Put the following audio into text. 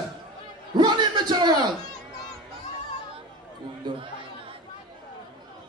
Run it, my general.